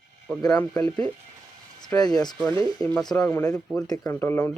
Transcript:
1 gram కలిపి spray చేసుకోండి. ఈ మచ్చ రోగం అనేది పూర్తి కంట్రోల్లో ఉంటుంది.